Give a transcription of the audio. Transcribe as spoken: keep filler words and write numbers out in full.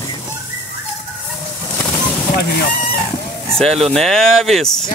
Célio Neves.